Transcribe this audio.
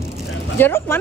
Jeruk mana?